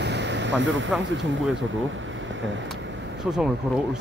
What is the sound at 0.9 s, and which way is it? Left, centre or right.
Speech, right.